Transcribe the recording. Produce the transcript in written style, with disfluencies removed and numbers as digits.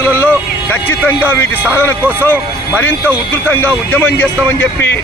ఖచ్చితంగా వీటి సాధన కోసం మరింత ఉధృతంగా ఉద్యమం చేస్తామని చెప్పి.